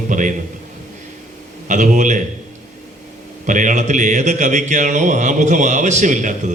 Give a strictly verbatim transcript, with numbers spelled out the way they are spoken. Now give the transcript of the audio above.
പറയുന്നുണ്ട്. അതുപോലെ മലയാളത്തിൽ ഏത് കവിക്കാണോ ആമുഖം ആവശ്യമില്ലാത്തത്.